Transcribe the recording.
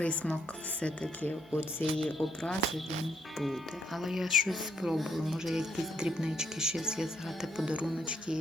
Присмак все-таки оцієї образи він буде. Але я щось спробую, може, якісь дрібнички ще зв'язати, подаруночки.